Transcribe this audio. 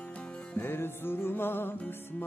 Erzurum'a.